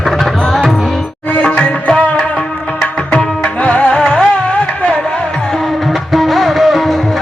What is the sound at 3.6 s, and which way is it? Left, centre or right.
Music, left.